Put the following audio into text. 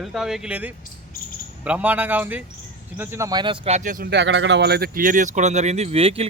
Delta vehicle ఇది బ్రహ్మాండంగా ఉంది. చిన్న చిన్న మైనర్ స్క్రాచెస్ ఉంటే అక్కడక్కడ వాళ్ళైతే క్లియర్ చేసుకోవడం జరిగింది. వెహికల్.